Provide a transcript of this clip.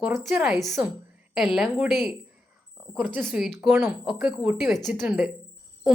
കുറച്ച് റൈസും എല്ലാം കൂടി കുറച്ച് സ്വീറ്റ് കോണും ഒക്കെ കൂട്ടി വെച്ചിട്ടുണ്ട്.